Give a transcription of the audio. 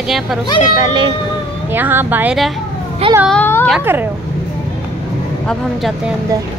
गए, पर उससे पहले यहाँ बाहर है। हेलो, क्या कर रहे हो? अब हम जाते हैं अंदर।